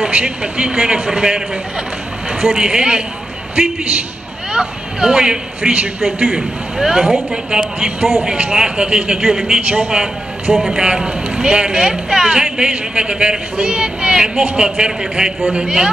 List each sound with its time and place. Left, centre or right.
0.0 s speech: centre
2.4 s speech: centre
4.5 s speech: centre
6.2 s speech: centre